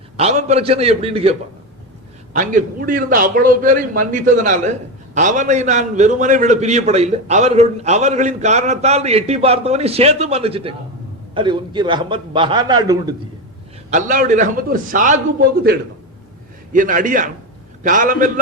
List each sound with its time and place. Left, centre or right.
0.2 s a man's voice: centre
13.9 s a man's voice: right